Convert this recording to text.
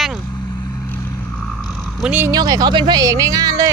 ง มื้อนี้ยกให้เขาเป็นพระเอกในงานเลย